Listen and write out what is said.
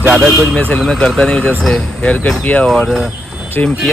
ज़्यादा कुछ मैं सैलून में करता नहीं, वजह से हेयर कट किया और ट्रिम किया।